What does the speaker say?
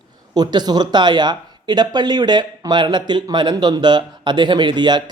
ഉറ്റ സുഹൃത്തായ ഇടപ്പള്ളിയുടെ മരണത്തിൽ മനംതൊന്ത് അദ്ദേഹം എഴുതിയ